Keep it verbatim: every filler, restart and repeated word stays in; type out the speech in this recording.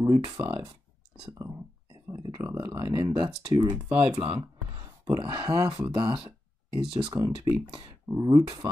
root five. So if I could draw that line in, that's two root five long, but a half of that is just going to be root five.